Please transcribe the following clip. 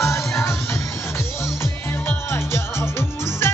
Купила я усе.